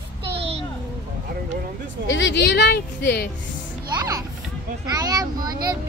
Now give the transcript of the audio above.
Thing. I don't go on this one. Is it? Do you like this? Yes. I am on a